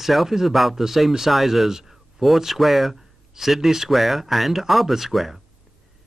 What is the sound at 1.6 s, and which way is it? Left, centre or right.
Speech, centre.